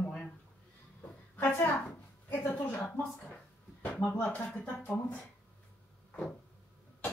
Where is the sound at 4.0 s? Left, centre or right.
Centre.